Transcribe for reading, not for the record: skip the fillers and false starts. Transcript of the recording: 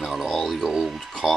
Out all the old